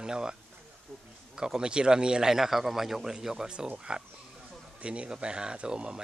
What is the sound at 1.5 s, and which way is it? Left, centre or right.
Speech, centre.